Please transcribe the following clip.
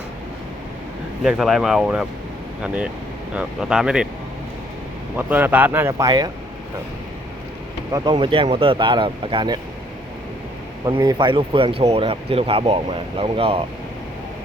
เรียกสไลด์มาเอานะครับคันนี้นะครับสตาร์ทไม่ติด มอเตอร์สตาร์ทน่าจะไปครับ ก็ต้องไปแจ้งมอเตอร์สตาร์ทครับอาการเนี้ย มันมีไฟรูปเฟืองโชว์นะครับ ที่ลูกค้าบอกมา แล้วมันก็